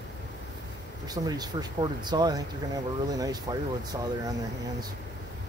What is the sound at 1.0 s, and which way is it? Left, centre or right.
Speech, centre.